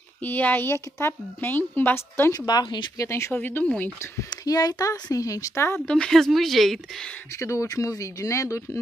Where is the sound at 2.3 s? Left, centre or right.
Left.